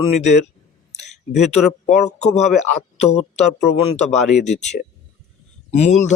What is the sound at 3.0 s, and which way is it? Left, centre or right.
A man's voice, left.